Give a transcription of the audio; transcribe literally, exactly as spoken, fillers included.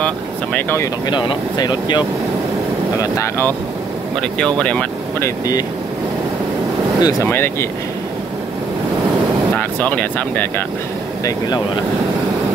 สมัยเก่าอยู่ดอกพี่น้องเนาะใส่รถเกี่ยว แล้วก็ตากเอา บ่ได้เกี่ยวบ่ได้มัดบ่ได้ตี คือสมัยตะกี้ ตากสองแดดสามแดดก็ได้คือเล่าแล้วล่ะ